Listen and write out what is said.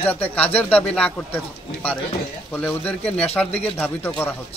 যাতে কাজের দাবি না করতে পারে, ফলে ওদেরকে নেশার দিকে ধাবিত করা হচ্ছে।